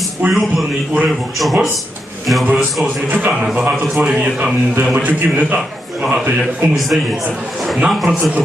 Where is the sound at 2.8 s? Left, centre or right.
Right.